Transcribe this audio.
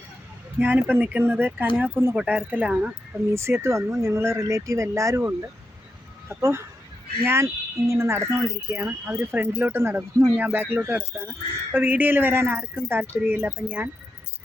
ഞാനിപ്പം നിൽക്കുന്നത് കനകക്കുന്ന് കൊട്ടാരത്തിലാണ്. അപ്പം മ്യൂസിയത്തിൽ വന്നു. ഞങ്ങൾ റിലേറ്റീവ് എല്ലാവരും ഉണ്ട്. അപ്പോൾ ഞാൻ ഇങ്ങനെ നടന്നുകൊണ്ടിരിക്കുകയാണ്. അവർ ഫ്രണ്ടിലോട്ട് നടക്കുന്നു, ഞാൻ ബാക്കിലോട്ട് നടക്കുകയാണ്. അപ്പോൾ വീഡിയോയിൽ വരാൻ ആർക്കും താല്പര്യമില്ല. അപ്പം ഞാൻ